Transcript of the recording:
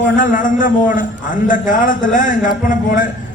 நாள் நடந்தா போகணும். அந்த காலத்துல எங்க அப்பனை போல.